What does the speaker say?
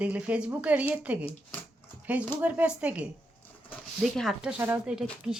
দেখলে ফেসবুকের ইয়ের থেকে, ফেসবুকের পেজ থেকে। দেখি হাতটা সরাও তো, এটা কি?